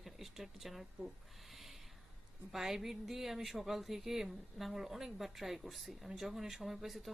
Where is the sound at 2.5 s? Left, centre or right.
Centre.